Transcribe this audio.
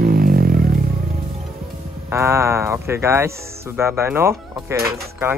Ah, okay guys, sudah dyno. Okay, sekarang.